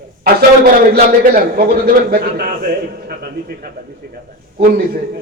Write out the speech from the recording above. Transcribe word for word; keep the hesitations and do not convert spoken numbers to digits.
আশা করি করাবেন, এগুলা লিখে নেন, নগদে দেবেন। খাতা আছে, খাতা নিচে, খাতা নিচে, খাতা। কোন নিচে?